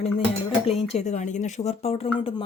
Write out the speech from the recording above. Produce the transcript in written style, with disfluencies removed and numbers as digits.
ഇന്ന് ഞാനിവിടെ ക്ലീൻ ചെയ്ത് കാണിക്കുന്നത്. ഷുഗർ പൗഡറും കൊണ്ട്.